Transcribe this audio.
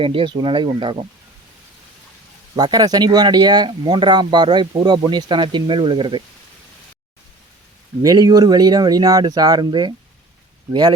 வேண்டிய சூழ்நிலை உண்டாகும். வக்கர சனி பகவானுடைய மூன்றாம் பார்வை பூர்வ புண்ணியஸ்தானத்தின் மேல் விழுகிறது. வெளியூர், வெளியிடம், வெளிநாடு சார்ந்து வேலை.